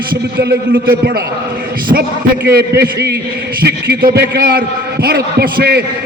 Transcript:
বিশ্ববিদ্যালয়গুলোতে পড়া সব থেকে বেশি শিক্ষিত বেকার ভারতবর্ষে।